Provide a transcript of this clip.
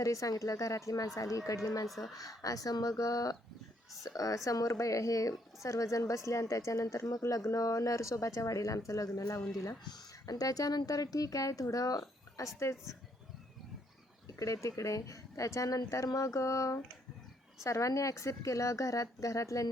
घरी सांगितलं, घरातली माणसं आली, इकडली माणसं, असं मग समोर हे सर्वजण बसले आणि त्याच्यानंतर मग लग्न नरसोबाच्या वाडीला आमचं लग्न लावून दिलं. आणि त्याच्यानंतर ठीक आहे, थोडं असतेच इकडे तिकडे. त्याच्यानंतर मग सर्वांनी ॲक्सेप्ट केलं, घरातल्यांनी.